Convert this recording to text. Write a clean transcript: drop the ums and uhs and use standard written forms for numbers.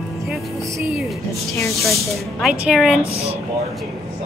Terrence will see you. That's Terrence right there. Hi, Terrence.